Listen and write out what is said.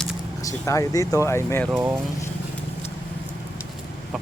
Kasi tayo dito ay merong